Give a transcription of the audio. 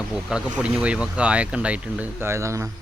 പൂക്കളൊക്കെ പൊടിഞ്ഞു പോയപ്പോൾ കായൊക്കെ ഉണ്ടായിട്ടുണ്ട്. കായ അങ്ങനെ.